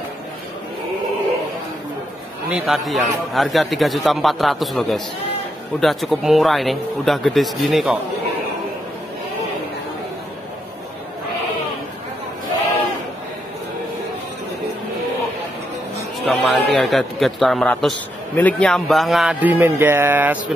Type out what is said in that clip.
Ini tadi yang harga 3.400.000 loh guys. Udah cukup murah ini, udah gede segini kok. Sudah mancing harga 3.600.000 miliknya Mbah Ngadimin guys.